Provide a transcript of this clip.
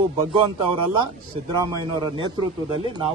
ಬಗ್ಗುವಂತವರಲ್ಲ. ಸಿದ್ದರಾಮಯ್ಯನವರ ನೇತೃತ್ವದಲ್ಲಿ ನಾವು.